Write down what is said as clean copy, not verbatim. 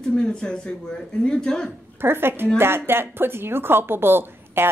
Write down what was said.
The minutes as they were, and you're done. Perfect. And I That puts you culpable.